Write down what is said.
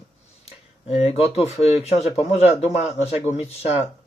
Gotów, książę Pomorza, duma naszego mistrza.